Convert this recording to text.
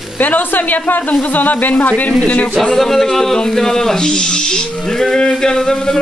Ben olsam yapardım kız ona, benim haberim bile yok. 15'te doğum günü.